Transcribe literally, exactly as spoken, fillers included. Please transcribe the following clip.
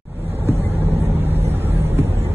(no speech)